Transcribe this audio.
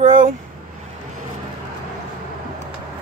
0.